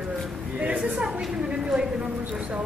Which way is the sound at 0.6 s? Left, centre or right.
Right.